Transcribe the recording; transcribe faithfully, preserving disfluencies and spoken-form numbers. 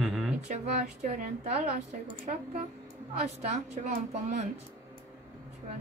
E ceva, știi, oriental, asta e cu șapcă. Asta, ceva, un pământ. Ceva.